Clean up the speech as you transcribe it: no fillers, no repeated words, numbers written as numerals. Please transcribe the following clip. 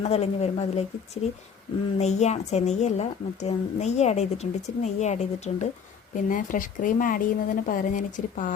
എണ്ണ തെളിഞ്ഞ് വരുമ്പോൾ അതിലേക്ക് ഇച്ചിരി നെയ്യാണ്, നെയ്യല്ല, മറ്റേ നെയ്യ് ആഡ് ചെയ്തിട്ടുണ്ട്. ഇച്ചിരി നെയ്യ് ആഡ് ചെയ്തിട്ടുണ്ട്. പിന്നെ fresh cream add ചെയ്യുന്നതിന് പകരം ഞാൻ ഇച്ചിരി പാൽ.